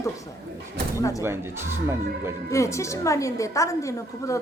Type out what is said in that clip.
없어요. 인구가 이제 70만 인구가 지금 예, 70만인데 다른 데는 그보다.